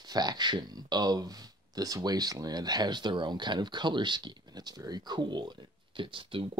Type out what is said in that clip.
faction of this wasteland has their own kind of color scheme, and it's very cool, and it fits the